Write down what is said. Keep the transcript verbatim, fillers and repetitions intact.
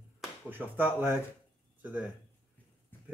Push off that leg to there.